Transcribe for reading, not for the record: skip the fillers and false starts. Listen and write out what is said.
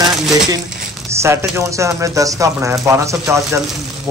लेकिन सेट जो से हमने 10 का बनाया, 1250।